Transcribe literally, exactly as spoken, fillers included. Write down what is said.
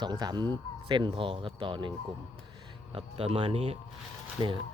สองสามเส้นพอครับต่อหนึ่งกลุ่ม ครับประมาณนี้ เนี่ย